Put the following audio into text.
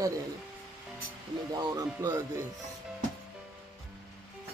In it. Let me go and unplug this.